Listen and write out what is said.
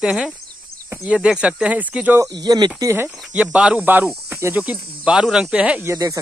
हैं, ये देख सकते हैं इसकी जो ये मिट्टी है ये बारू, ये जो कि बारू रंग पे है, ये देख सकते।